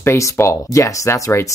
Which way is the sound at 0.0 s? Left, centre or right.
Left.